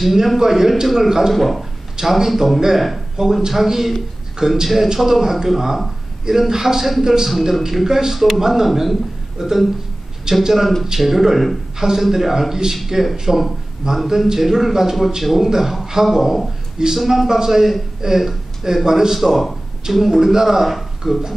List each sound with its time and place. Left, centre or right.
0.0 s a man's voice: centre
1.3 s speech: centre
2.0 s a man's voice: centre
16.7 s speech: centre
17.0 s speech: centre
17.3 s a man's voice: centre